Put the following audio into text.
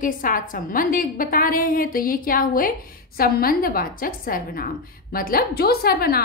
के साथ संबंध एक बता रहे हैं, तो ये क्या हुए? संबंधवाचक सर्वनाम। मतलब जो सर्वनाम।